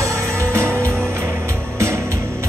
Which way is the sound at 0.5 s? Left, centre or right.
Right.